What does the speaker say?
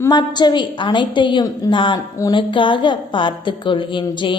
மற்றவை அனைத்தையும் நான் உனக்காக பார்த்து கொள்கின்றேன்.